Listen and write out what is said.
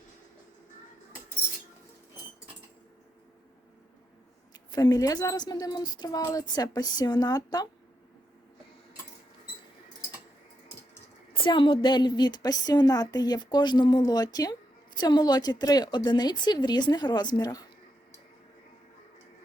Фамілія зараз ми демонстрували, це Пасіоната. Ця модель від Пасіонати є в кожному лоті. В цьому лоті 3 одиниці в різних розмірах.